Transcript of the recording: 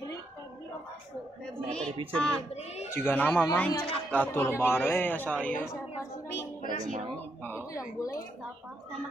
Ciga nama, Mang. Ratu lebar asa ieu. Itu yang bule apa?